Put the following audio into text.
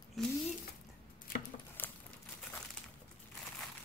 一。